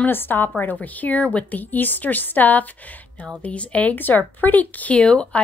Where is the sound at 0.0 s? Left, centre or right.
Centre.